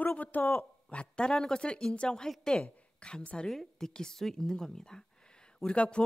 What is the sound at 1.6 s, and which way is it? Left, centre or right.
A woman's voice, centre.